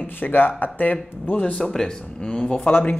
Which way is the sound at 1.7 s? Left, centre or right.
Centre.